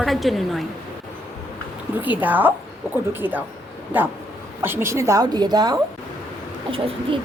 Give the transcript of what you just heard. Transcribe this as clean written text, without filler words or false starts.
করার জন্য নয়। ঢুকিয়ে দাও ওকে, ঢুকিয়ে দাও, দাও ওয়াশিং মেশিনে দাও, দিয়ে দাও। দিয়ে।